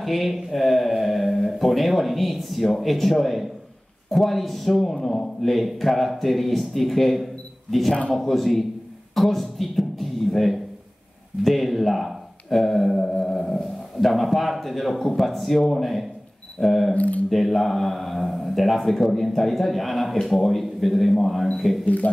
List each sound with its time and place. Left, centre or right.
0.0 s a man's voice: centre
9.1 s a sound: centre
11.4 s a man's voice: centre
16.9 s speech: left
17.3 s a man's voice: centre
21.8 s speech: left